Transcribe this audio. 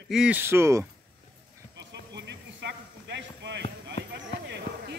Isso! Passou por mim com um saco com 10 pães. Aí vai morrer.